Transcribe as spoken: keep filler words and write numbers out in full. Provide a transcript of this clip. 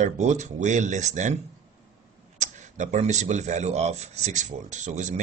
Are both way less than the permissible value of six volt. So which